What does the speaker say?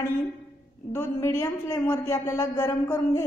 आणि दूध मीडियम फ्लेमवरती आपल्याला गरम करून घ्यायचं.